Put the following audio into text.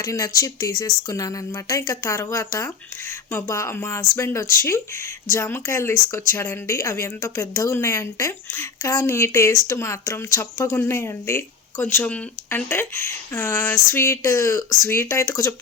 నచ్చి తీసేసుకున్నాను అనమాట. ఇంకా తర్వాత మా హస్బెండ్ వచ్చి జామకాయలు తీసుకొచ్చాడండి. అవి ఎంత పెద్దగా ఉన్నాయంటే, కానీ టేస్ట్ మాత్రం చప్పగా ఉన్నాయండి. కొంచెం అంటే స్వీట్ అయితే కొంచెం.